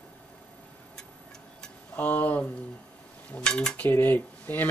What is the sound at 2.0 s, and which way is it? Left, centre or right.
Speech, left.